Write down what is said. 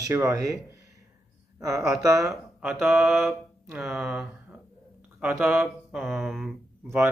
शिव आहे. आता.